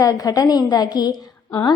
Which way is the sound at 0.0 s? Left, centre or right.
Left.